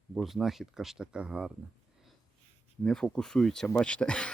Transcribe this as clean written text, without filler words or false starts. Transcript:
Бо знахідка ж така гарна. Не фокусується, бачите.